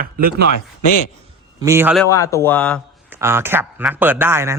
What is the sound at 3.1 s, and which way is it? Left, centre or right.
Speech, centre.